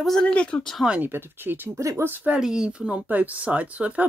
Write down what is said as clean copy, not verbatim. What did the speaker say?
There was a little tiny bit of cheating, but it was fairly even on both sides, so I felt